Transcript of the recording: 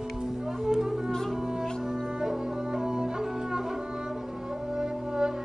(no speech)